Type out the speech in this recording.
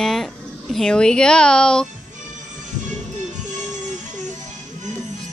Here we go.